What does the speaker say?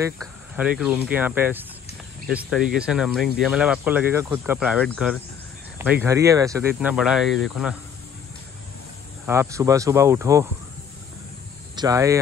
हर एक रूम के यहाँ पे इस तरीके से नंबरिंग दिया, मतलब आपको लगेगा खुद का प्राइवेट घर, भाई घर ही है वैसे तो, इतना बड़ा है ये देखो ना। आप सुबह सुबह उठो, चाय।